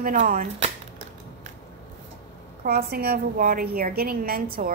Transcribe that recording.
Moving on. Crossing over water here. Getting mentored.